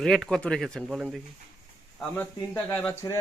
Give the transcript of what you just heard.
Rate কত রেখেছেন বলেন দেখি। আমরা তিনটা গাই বাছুরের।